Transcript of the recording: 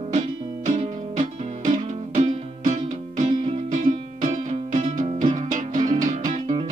(no speech)